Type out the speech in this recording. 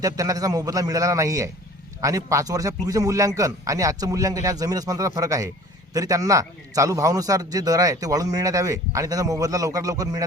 अद्याप त्यांना त्याचा मोबदला मिळालेला नाही आहे आणि 5 वर्षापूर्वीचे मूल्यांकन आणि आजचं मूल्यांकन या जमीन अस्मानाचा फरक आहे. तरी त्यांना चालू भावानुसार जे दर आहे ते वाढून मिळण्यात यावे आणि त्यांचा मोबदला लवकरात लवकर मिळण्यात.